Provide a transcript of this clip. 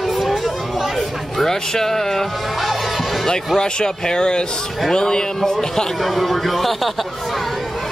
Russia, like Russia, Paris, Williams.